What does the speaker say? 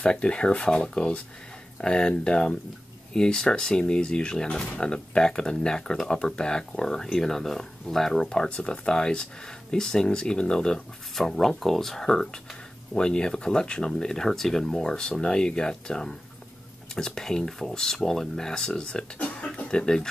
Infected hair follicles, and you start seeing these usually on the back of the neck or the upper back or even on the lateral parts of the thighs. These things, even though the furuncles hurt, when you have a collection of them, it hurts even more. So now you got these painful, swollen masses that they